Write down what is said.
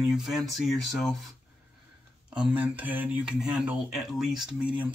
You fancy yourself a Minthead, you can handle at least medium